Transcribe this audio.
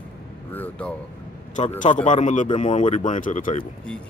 Real dog. Talk about him a little bit more and what he brings to the table.